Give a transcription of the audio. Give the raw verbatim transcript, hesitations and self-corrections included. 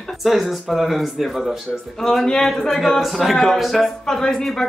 Coś ze spadanym z nieba zawsze jest takie. O nie, to najgorsze. Nie, to najgorsze. Spadłaś z nieba.